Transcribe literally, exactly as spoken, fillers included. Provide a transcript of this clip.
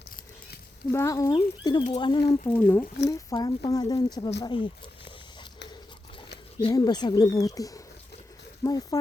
Diba, oh, tinubuan na ng puno. Ano, farm pa nga doon sa baba eh. Dahil basag na buti. May farm.